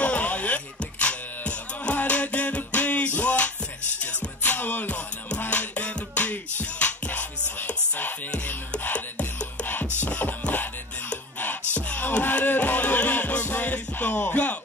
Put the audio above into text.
I hit the club, I'm hotter than the beach. What? Fresh, just my towel on. I'm hotter than the beach. Catch me sweat surfing, I'm hotter than the beach. I'm hotter than the beach. I'm hotter than the beach. Brainstorm. Go.